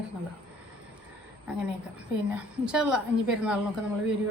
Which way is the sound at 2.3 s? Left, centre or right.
Centre.